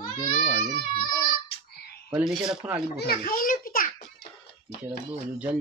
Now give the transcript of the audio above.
दे दो आगे, पहले नीचे रखो ना, आगे उठा नीचे रख दो, जो जल।